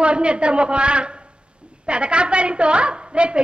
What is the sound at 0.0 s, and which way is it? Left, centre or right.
A woman's voice, right.